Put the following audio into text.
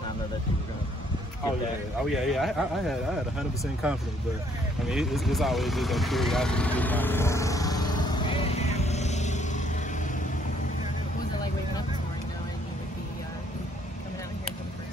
Time though that you were going to Oh yeah. I had 100% confidence, but I mean, it's always just that curiosity getting out in the moment. What was it like waking up this morning knowing you would be coming out here for the first